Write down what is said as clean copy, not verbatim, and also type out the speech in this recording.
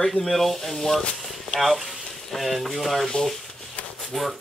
Right in the middle and work out, and you and I are both work.